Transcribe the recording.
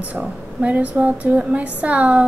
So might as well do it myself.